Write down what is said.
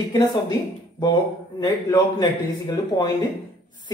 Thickness of the lock nut is equal to 0.